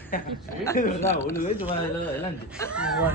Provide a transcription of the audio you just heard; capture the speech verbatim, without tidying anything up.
Es verdad, boludo, eso va del lado adelante. Bueno.